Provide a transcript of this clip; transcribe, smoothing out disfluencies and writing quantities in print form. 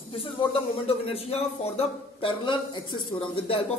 This is what the moment of inertia for the parallel axis theorem with the help of